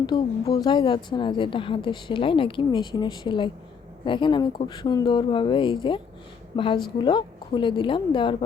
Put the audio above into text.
কিন্তু বোঝাই যাচ্ছে না যে এটা হাতের সেলাই নাকি মেশিনের সেলাই। দেখেন আমি খুব সুন্দরভাবে এই যে ভাঁজগুলো খুলে দিলাম। দেওয়ার পর।